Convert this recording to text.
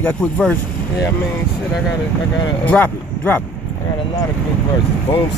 You got a quick verse? Yeah, I mean, shit, I got Drop it, drop it. I got a lot of quick verses. Boom.